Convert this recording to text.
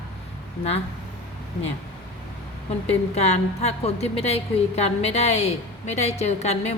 นะ เนี่ย มันเป็นการถ้าคนที่ไม่ได้คุยกันไม่ได้เจอกันไม่